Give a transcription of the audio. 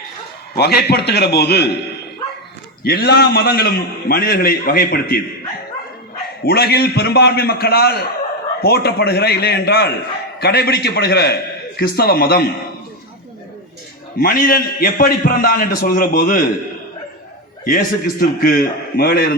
வகைப்படுத்துகிற போது எல்லா மதங்களும் மனிதர்களை வகைப்படுத்தியது. உலகில் பெரும்பான்மை மக்களால் போற்றப்படுகிற, இல்லை என்றால் கடைபிடிக்கப்படுகிற கிறிஸ்தவ மதம் மனிதன் எப்படி பிறந்தான் என்று சொல்கிற போது இயேசு கிறிஸ்துவுக்கு மேலே.